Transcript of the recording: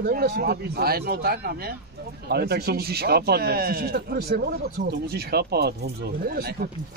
Neunesu. A jednou tak na mě? Ale tak to musíš chápat, ne? Slyšíš, tak půjdeš se mnou nebo co? To musíš chápat, Honzo. Neunesu.